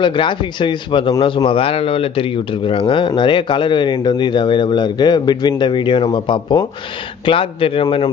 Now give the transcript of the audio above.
Graphics size பார்த்தோம்னா சும்மா வேறு லெவலில் திருக்கி விட்டுருக்குறாங்க. நிறைய கலர் வேரியண்ட் வந்து இது அவைலபிளாக இருக்குது. Between the video நம்ம பார்ப்போம். கிளாக் தெரிகிற மாதிரி.